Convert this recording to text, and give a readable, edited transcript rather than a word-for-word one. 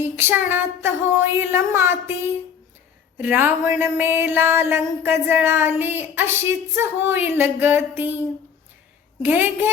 क्षणात होईल माती. रावण मेला, लंका जळाली, अशीच होईल गती. घे घे.